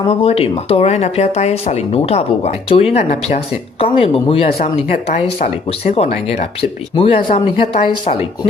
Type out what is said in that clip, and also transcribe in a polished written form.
မပွဲတွေမှာတော်ရိုင်းနဖျားသားရဲ့စာလေးနိုးထဖို့ကဂျိုရင်ကနဖျားစင်ကောင်းကင်ကိုမူရဇာမနီငှက်သားရဲ့စာလေးကိုဆင်းခေါ်နိုင်ခဲ့တာဖြစ်ပြီးမူရဇာမနီငှက်သားရဲ့စာလေးကို